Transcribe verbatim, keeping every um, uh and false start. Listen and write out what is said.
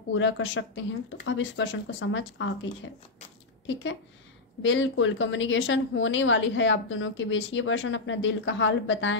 पूरा कर सकते हैं। तो अब इस पर्सन को समझ आ गई है, ठीक है। बिल्कुल कम्युनिकेशन होने वाली है आप दोनों के बीच। ये पर्सन अपना दिल का हाल बताएं।